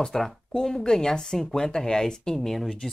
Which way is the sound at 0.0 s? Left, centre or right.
Centre.